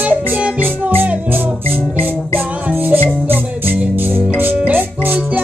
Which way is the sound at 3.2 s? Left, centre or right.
Right.